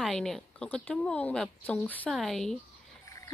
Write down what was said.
เนี่ยเขาก็จะมองแบบสงสัย